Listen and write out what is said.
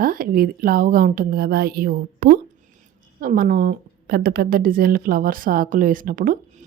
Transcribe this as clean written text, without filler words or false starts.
ఇవి లావుగా ఉంటుంది కదా ఈ ఉప్పు, మనం పెద్ద పెద్ద డిజైన్ల ఫ్లవర్స్ ఆకులు వేసినప్పుడు.